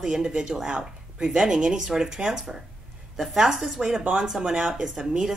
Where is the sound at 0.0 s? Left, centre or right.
Centre.